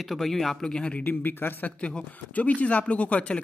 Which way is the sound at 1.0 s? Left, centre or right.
Left.